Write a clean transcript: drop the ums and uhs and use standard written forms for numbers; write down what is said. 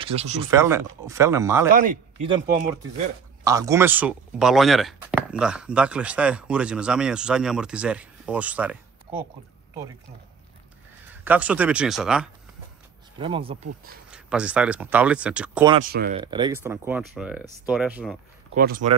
Zašto su felne male? Stani, idem po amortizere. A gume su balonjere. Da, dakle šta je urađeno? Zamenjene su zadnji amortizeri. Ovo su stari. Koliko to riknulo? Kako se to tebi čini sad, a? Spreman za put. Pazi, stavili smo tablice, znači konačno je registrovan, konačno je to rešeno, konačno smo rešili.